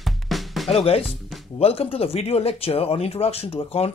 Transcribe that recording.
Hello guys, welcome to the video lecture on Introduction to Account.